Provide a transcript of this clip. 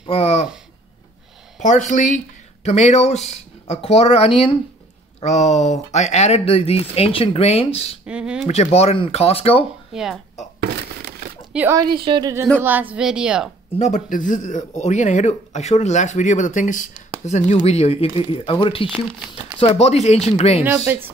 Parsley, tomatoes, a quarter onion. I added these ancient grains, which I bought in Costco. Yeah. You already showed it in the last video. No, but this is, Oriana, I showed it in the last video, but the thing is, this is a new video. I'm going to teach you. So I bought these ancient grains. No, but